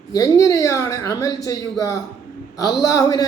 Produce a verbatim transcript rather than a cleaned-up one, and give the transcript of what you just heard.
എങ്ങനെയാണ് അമൽ ചെയ്യുക? അള്ളാഹുവിനെ.